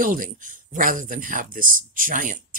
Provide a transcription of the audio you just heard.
Building rather than have this giant.